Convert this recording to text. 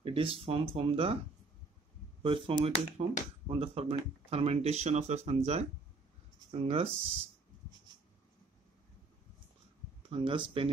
It is formed from the, where from it is formed? From the fermentation of a fungi, fungus.